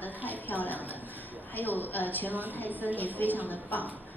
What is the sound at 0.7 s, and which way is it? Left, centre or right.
A woman's voice, left.